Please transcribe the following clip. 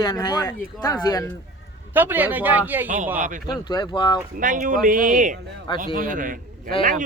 ยนให้ทั้งเสียน เธอไปเรียนในย่างเยี่ยอีกบ่ ทั้งสวยพอ นั่งอยู่นี่ อาเสียน นั่งอยู่